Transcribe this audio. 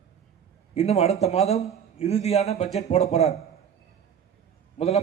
இன்னும் அடுத்த மாதம் இறுதியான பட்ஜெட் போட போறார். முதலமைச்சர்.